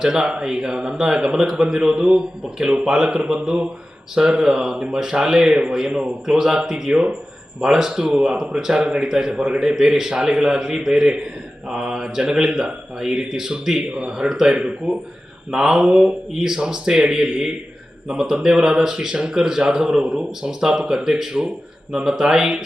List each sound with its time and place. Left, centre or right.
0.0 s speech: centre
14.5 s speech: right
15.4 s speech: centre